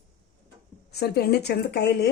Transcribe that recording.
ಸ್ವಲ್ಪ ಎಣ್ಣೆ ಚಂದ ಕಾಯಿಲಿ.